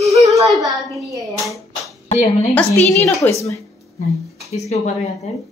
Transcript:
भाग नहीं है यार। ये हमने बस तीन ही रखो इसमें। नहीं, इसके ऊपर भी आता है।